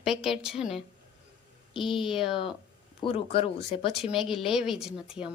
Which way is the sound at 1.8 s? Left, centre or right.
Left.